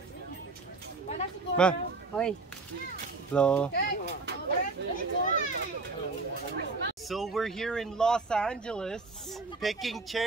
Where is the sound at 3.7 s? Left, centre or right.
Left.